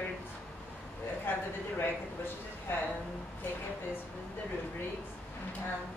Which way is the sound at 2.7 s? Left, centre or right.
Left.